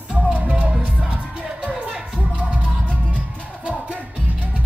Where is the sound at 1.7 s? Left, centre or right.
Centre.